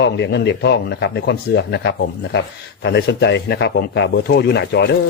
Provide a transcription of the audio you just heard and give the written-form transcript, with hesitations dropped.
องเรียกเงินเรียกทองนะครับในความเชื่อนะครับผมนะครับท่านใดสนใจนะครับผมกับเบอร์โทรอยู่หน้าจอเด้อ